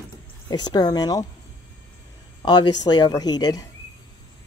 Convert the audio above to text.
Experimental. Obviously overheated.